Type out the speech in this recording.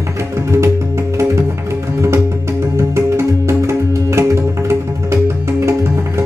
(no speech)